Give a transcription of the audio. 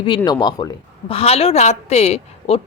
বিভিন্ন মহলে। ভালো রাঁধতে ও।